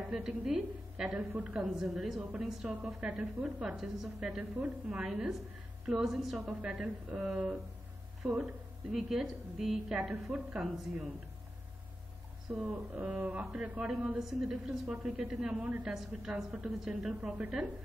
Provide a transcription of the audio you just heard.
Calculating the cattle food consumed, that is opening stock of cattle food, purchases of cattle food minus closing stock of cattle food, we get the cattle food consumed. So after recording all this thing, the difference what we get in the amount, it has to be transferred to the general profit and